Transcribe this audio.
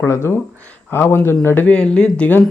ಆ ಒಂದು ನಡುವೆಯಲ್ಲಿ ದಿಗಂತ್.